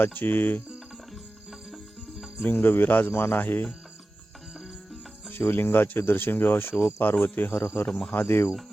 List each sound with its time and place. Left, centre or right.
0.0 s cricket: left
1.5 s cricket: centre
2.4 s speech: left
3.1 s speech: left
3.4 s cricket: left
5.4 s speech: left
8.1 s speech: left